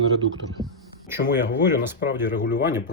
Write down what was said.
Редуктор. Чому я говорю, насправді регулювання.